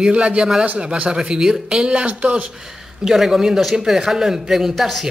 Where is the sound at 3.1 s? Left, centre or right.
Centre.